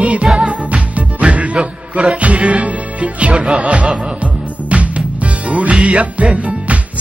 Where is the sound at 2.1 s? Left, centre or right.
Right.